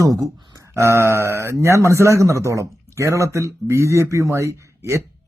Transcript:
നോക്കൂ, ഞാൻ മനസ്സിലാക്കുന്നിടത്തോളം കേരളത്തിൽ BJPയുമായി.